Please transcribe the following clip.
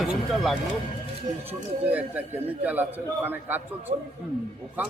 আগুনটা লাগলো, পিছনে যে একটা কেমিক্যাল আছে ওখানে কাজ চলছে, ওখান।